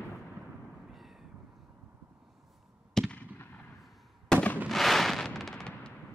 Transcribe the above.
(no speech)